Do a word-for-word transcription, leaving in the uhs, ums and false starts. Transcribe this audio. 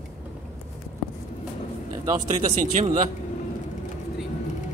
Deve dar uns trinta centímetros, né?